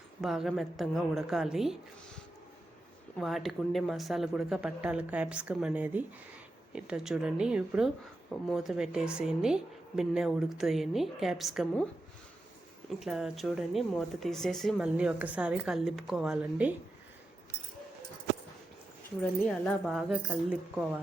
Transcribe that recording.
బాగా మెత్తంగా ఉడకాలి. వాటికి ఉండే మసాలా కూడా పట్టాలి క్యాప్సికమ్ అనేది. ఇట్లా చూడండి, ఇప్పుడు మూత పెట్టేసేయండి. బిన్నె ఉడుకుతాయండి క్యాప్సికము. ఇట్లా చూడండి, మూత తీసేసి మళ్ళీ ఒకసారి కలిపుకోవాలండి. చూడండి, అలా బాగా కలిపుకోవాలి.